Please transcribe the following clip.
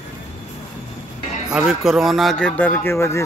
अभी कोरोना के डर के वजह।